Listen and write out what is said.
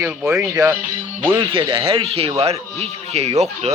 Yıl boyunca bu ülkede her şey var, hiçbir şey yoktu.